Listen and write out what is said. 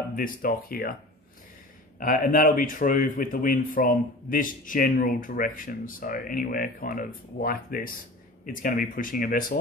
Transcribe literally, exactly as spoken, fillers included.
this dock here. Uh, and that'll be true with the wind from this general direction. So anywhere kind of like this, it's gonna be pushing a vessel.